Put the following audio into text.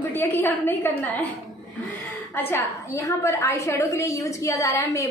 बिटिया की हेल्प नहीं करना है। अच्छा, यहाँ पर आई शेडो के लिए यूज किया जा रहा है।